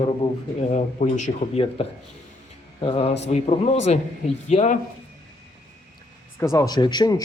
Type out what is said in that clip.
Робив по інших об'єктах свої прогнози, я сказав, що якщо нічого